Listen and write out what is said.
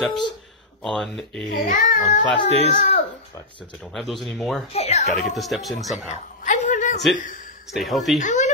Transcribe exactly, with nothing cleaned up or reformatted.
Steps on a on class days, but since I don't have those anymore, gotta get the steps in somehow. That's it. Stay healthy.